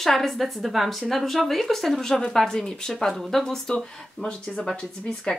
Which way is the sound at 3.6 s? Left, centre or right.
Centre.